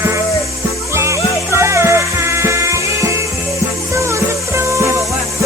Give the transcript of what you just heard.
และกล้าหาญ สู้ศัตรู แกบอกว่า